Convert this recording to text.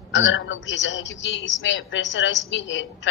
अगर हम लोग भेजा है, क्योंकि इसमें प्रेशराइज भी है।